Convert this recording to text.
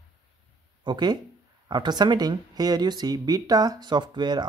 Okay, after submitting, here you see beta software